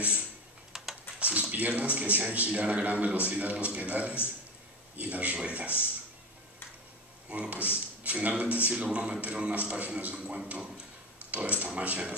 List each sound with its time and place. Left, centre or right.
0.7 s typing: centre
1.2 s speech: right
7.2 s speech: right